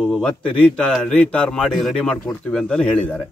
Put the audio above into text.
ಮತ್ತೆ ರೀಟಾರ್ ಮಾಡಿ ರೆಡಿ ಮಾಡಿಕೊಡ್ತೀವಿ ಅಂತಲೇ ಹೇಳಿದ್ದಾರೆ.